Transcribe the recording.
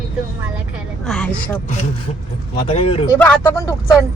तुम्हाला खरंच. आय शपथ. मग आता काय करू? हे बघ, आता पण टुकचण.